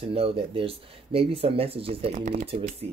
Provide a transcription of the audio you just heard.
To know that there's maybe some messages that you need to receive.